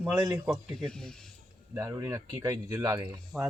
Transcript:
મળેલી કોક ટિકિટની. દારૂડી નક્કી કરી દીધું લાગે છે. વાત.